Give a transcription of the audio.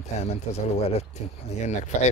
Elment az a ló előttünk. Jönnek fej.